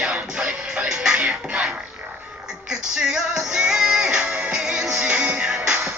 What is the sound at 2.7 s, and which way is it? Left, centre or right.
Music, centre.